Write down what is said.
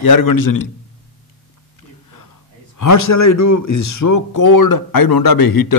Air conditioning. What shall I do? It is so cold, I don't have a heater.